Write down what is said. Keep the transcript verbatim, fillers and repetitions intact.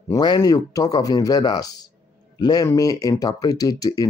When you talk of invaders, let me interpret it in.